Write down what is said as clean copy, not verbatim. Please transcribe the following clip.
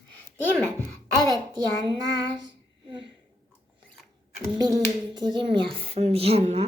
Değil mi? Evet diyenler bildirim yazsın diyenler.